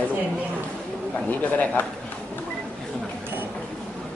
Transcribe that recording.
เชิญเลยค่ะ ฝั่งนี้ด้วยก็ได้ครับ